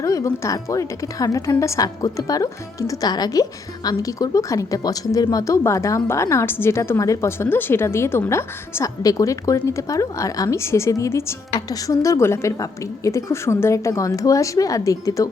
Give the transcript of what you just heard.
এবং তারপর এটাকে ঠান্ডা ঠান্ডা সার্ভ করতে পারো। কিন্তু তার আগে আমি কি করব, খানিকটা পছন্দের মতো বাদাম বা নাটস যেটা তোমাদের পছন্দ সেটা দিয়ে তোমরা ডেকোরেট করে নিতে পারো। আর আমি শেষে দিয়ে দিচ্ছি একটা সুন্দর গোলাপের পাপড়ি, এতে খুব সুন্দর একটা গন্ধ আসবে আর দেখতে তো।